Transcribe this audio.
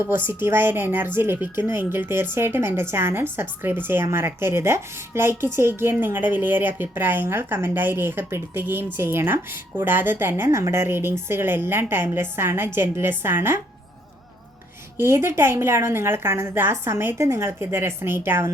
പോസിറ്റീവായ ഒരു എനർജി ലഭിക്കുന്നുവെങ്കിൽ തീർച്ചയായിട്ടും എന്റെ ചാനൽ സബ്സ്ക്രൈബ് ചെയ്യാൻ മറക്കരുത്. ലൈക്ക് ചെയ്യുകയും നിങ്ങളുടെ വിലയേറിയ അഭിപ്രായങ്ങൾ കമൻറ്റായി രേഖപ്പെടുത്തുകയും ചെയ്യണം. കൂടാതെ തന്നെ നമ്മുടെ റീഡിങ്സുകളെല്ലാം ടൈംലെസ് ആണ്, ജെൻഡർലെസ് ആണ്. ഏത് ടൈമിലാണോ നിങ്ങൾ കാണുന്നത് ആ സമയത്ത് നിങ്ങൾക്കിത് റെസണേറ്റ് ആവുന്ന.